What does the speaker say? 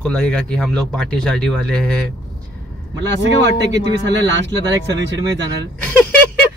को लगेगा कि हम लोग पार्टी शार्टी वाले हैं. मला असं काय वाटतं की तुम्ही साले लास्टला डायरेक्ट सनसेट मध्ये जाणार.